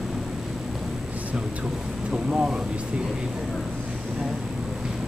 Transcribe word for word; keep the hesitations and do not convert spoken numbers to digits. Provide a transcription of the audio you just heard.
So to, tomorrow you still able.